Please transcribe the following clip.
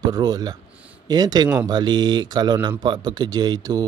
Perut lah. Ya, tengok balik kalau nampak pekerja itu.